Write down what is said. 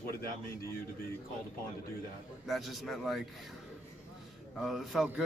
What did that mean to you to be called upon to do that? That just meant like it felt good.